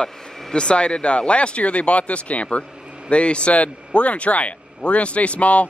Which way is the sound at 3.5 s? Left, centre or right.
Left.